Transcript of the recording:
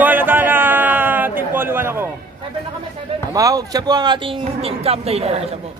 Halata na Team Polo 1 ako. Mahawak siya po ang ating team captain. Ayan siya po.